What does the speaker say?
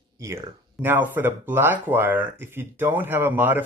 ear. Now for the black wire, if you don't have a